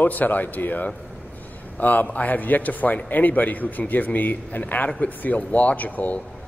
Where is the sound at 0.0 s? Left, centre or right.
Left.